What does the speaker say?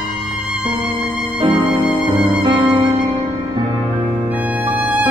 (no speech)